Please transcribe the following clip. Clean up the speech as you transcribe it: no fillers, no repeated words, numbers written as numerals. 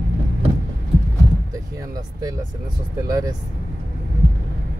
Tejían las telas en esos telares.